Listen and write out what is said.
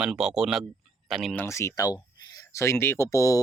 Po ako nagtanim ng sitaw. So hindi ko po